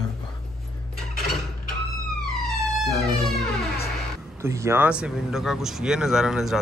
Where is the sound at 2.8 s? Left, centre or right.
Centre.